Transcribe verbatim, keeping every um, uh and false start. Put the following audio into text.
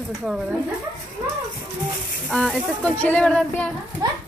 Mejor, ¿verdad? Ah, este es con chile, ¿verdad, tía?